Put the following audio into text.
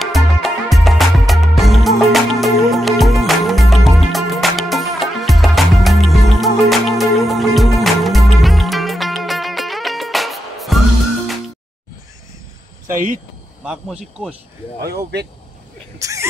Said, maak mos die kos. Ja. Hou jou bek.